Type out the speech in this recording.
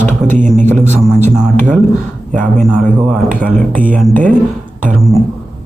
రాష్ట్రపతి ఎన్నికలకు సంబంధించిన ఆర్టికల్ 54వ ఆర్టికల్. టీ అంటే టర్మ్.